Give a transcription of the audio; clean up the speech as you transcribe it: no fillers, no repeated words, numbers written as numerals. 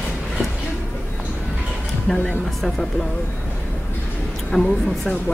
Not letting my stuff upload. I moved from Subway.